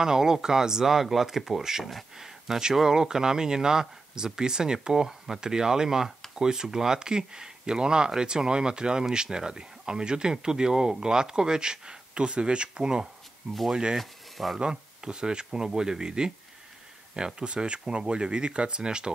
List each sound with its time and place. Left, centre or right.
0.0 s speech: centre
13.9 s speech: centre
14.6 s speech: right
17.4 s speech: right